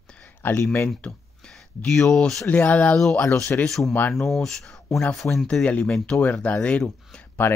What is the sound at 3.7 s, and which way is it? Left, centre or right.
Speech, centre.